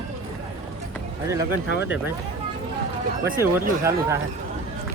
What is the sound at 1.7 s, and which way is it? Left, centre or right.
Speech, left.